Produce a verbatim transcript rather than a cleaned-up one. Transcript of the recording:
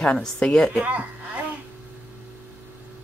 Kind of see it. It.